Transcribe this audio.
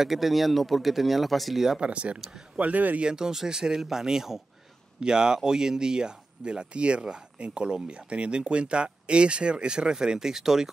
Que tenían, no porque tenían la facilidad para hacerlo. ¿Cuál debería entonces ser el manejo ya hoy en día de la tierra en Colombia, teniendo en cuenta ese referente histórico?